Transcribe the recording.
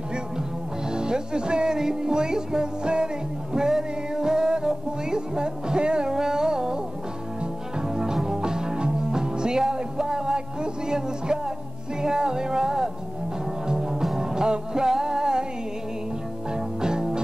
Do. Mr. City Policeman, city, pretty little policeman in a row. See how they fly like Lucy in the sky. See how they run. I'm crying.